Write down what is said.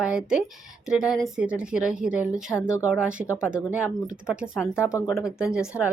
అయితే Trinayani serial hero హీరోయిన్లు చందు గౌడ, ఆషిక పదుకొణె ఆ మృతి పట్ల సంతాపం కూడా వ్యక్తం చేశారు.